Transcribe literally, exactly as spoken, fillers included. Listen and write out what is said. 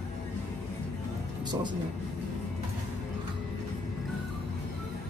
Gusto kasi niya.